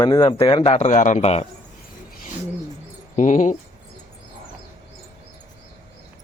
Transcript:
మంది చంపితే కానీ డాక్టర్ గారంట.